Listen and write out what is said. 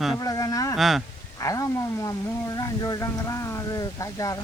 இவ்வளோ தானே? ஆ. அதான் 3 வருடம் 5 வருடங்கிறான். அது காய்ச்ச.